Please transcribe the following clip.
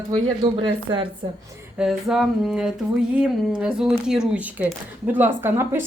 Твоє добре серце, за твої золоті ручки. Будь ласка, напиши.